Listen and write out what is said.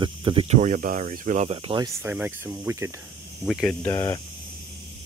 The Victoria Bar is. We love that place. They make some wicked, wicked.